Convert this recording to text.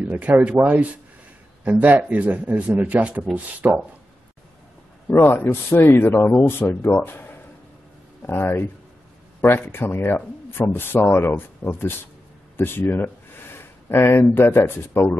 carriageways, and that is an adjustable stop. Right, you'll see that I've also got a bracket coming out from the side of this unit, and that's just bolted